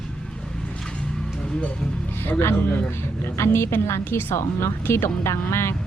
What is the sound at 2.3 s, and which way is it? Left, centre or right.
A woman's voice, left.